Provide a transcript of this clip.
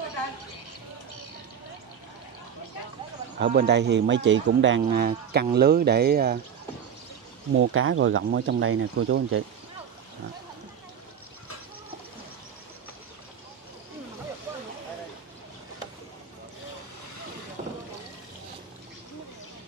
Ở bên đây thì mấy chị cũng đang căng lưới để mua cá rồi gọng ở trong đây nè cô chú anh chị. Đó.